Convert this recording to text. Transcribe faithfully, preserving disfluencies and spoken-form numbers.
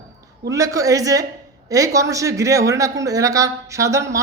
উল্লেখ্য এই যে এই কর্মসূচি ঘিরে হরিণাকুণ্ড এলাকার সাধারণ।